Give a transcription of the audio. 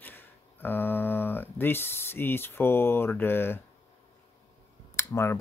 This is for the marble.